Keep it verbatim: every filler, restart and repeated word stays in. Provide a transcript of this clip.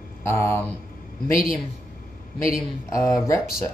Um, medium, medium uh, reps, so